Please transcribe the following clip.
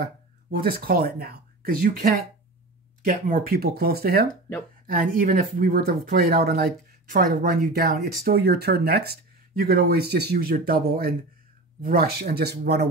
We'll just call it now, because you can't get more people close to him. Nope. And even if we were to play it out and I try to run you down, it's still your turn next. You could always just use your double and rush and just run away.